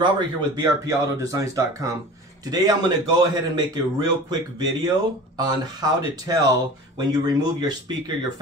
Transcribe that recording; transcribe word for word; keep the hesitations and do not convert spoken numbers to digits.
Robert here with B R P Auto Designs dot com. Today I'm gonna go ahead and make a real quick video on how to tell when you remove your speaker, your